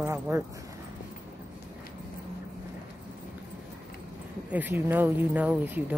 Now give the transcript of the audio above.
I work. If you know, you know. If you don't.